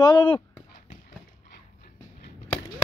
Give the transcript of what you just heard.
Голову.